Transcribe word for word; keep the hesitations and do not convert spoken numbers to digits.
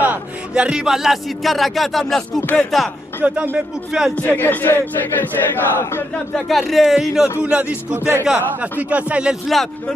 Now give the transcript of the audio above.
I arriba l'àcid carregat amb l'escopeta. Jo també puc fer el xeque, xeque, xeque, xeca. Fer el rap de carrer i no d'una discoteca. Estic al Silence Lab, no.